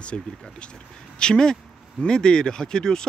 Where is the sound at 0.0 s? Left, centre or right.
Left.